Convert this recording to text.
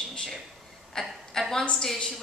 Relationship. At one stage, he